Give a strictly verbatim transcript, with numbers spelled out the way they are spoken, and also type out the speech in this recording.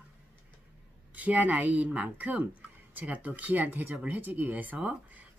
귀한 아이인 만큼 제가 또 귀한 대접을 해주기 위해서.